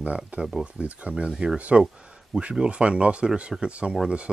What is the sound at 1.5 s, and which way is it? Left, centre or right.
Speech, right.